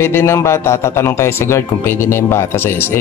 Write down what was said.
Pwede ng bata, tatanong tayo sa guard kung pwede na yung bata sa SM.